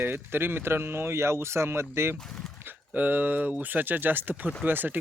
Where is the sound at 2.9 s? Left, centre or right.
Right.